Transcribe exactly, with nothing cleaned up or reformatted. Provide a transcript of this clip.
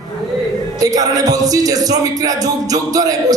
এই কারণে বলছি যে শ্রমিকরা যুগ যুগ ধরে।